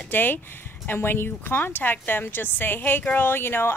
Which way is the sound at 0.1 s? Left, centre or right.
Left.